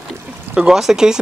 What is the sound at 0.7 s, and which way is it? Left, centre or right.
Speech, centre.